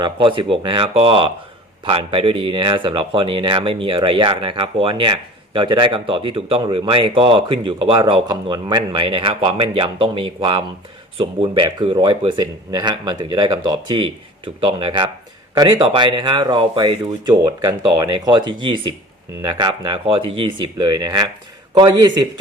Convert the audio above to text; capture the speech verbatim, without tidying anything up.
หรับข้อ สิบหก นะฮะก็ผ่านไปด้วยดีนะฮะสำหรับข้อนี้นะฮะไม่มีอะไรยากนะครับ เพราะว่าเนี่ยเราจะได้คำตอบที่ถูกต้องหรือไม่ก็ขึ้นอยู่กับว่าเราคำนวณแม่นไหมนะฮะความแม่นยำต้องมีความสมบูรณ์แบบคือ ร้อยเปอร์เซ็นต์นะฮะมันถึงจะได้คำตอบที่ถูกต้องนะครับคราวนี้ต่อไปนะฮะเราไปดูโจทย์กันต่อในข้อที่ ยี่สิบ นะครับนะข้อที่ ยี่สิบ เลยนะฮะข้อ ยี่สิบ